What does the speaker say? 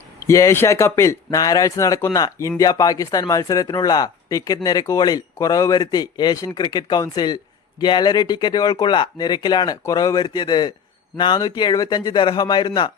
Asia കപ്പിൽ ഞായറാഴ്ച നടക്കുന്ന ഇന്ത്യ പാകിസ്ഥാൻ മത്സരത്തിനുള്ള ടിക്കറ്റ് നിരക്കുകളിൽ കുറവ് വരുത്തി Asian cricket council. Gallery ടിക്കറ്റുകൾക്കുള്ള നിരക്കിലാണ് കുറവ് വരുത്തിയത്. 475 ദർഹമായിരുന്ന.